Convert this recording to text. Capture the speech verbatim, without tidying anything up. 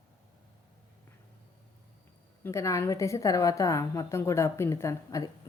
ఇంకా నానబెట్టేసి తర్వాత మొత్తం కూడా పిండుతాను అది.